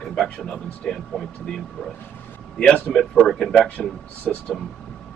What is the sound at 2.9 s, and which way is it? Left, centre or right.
Speech, centre.